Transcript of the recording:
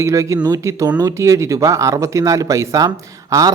കിലോയ്ക്ക് 197 രൂപ 64 പൈസ.